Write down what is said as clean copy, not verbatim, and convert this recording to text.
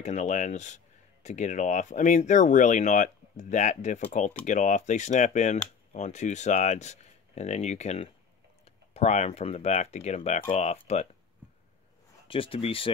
In the lens to get it off. I mean, they're really not that difficult to get off. They snap in on two sides, and then you can pry them from the back to get them back off. But just to be safe.